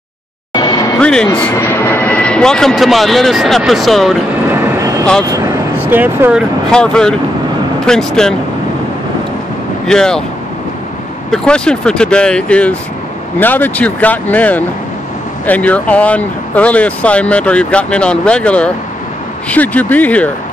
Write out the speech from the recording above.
Greetings. Welcome to my latest episode of Stanford, Harvard, Princeton, Yale. The question for today is, now that you've gotten in and you're on early assignment or you've gotten in on regular, should you be here?